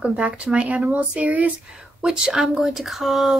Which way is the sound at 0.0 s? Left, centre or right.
Centre.